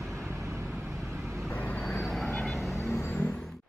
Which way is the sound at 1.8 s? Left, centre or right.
Centre.